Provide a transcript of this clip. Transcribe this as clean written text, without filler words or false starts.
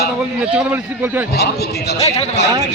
ভাবগতি তাদের।